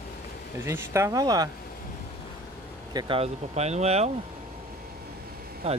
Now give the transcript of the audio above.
A gente tava lá, que é a casa do Papai Noel.